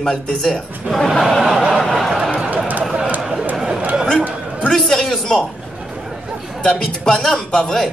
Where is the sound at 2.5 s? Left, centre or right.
Right.